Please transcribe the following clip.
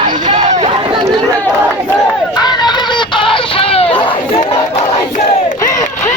পালাইছে।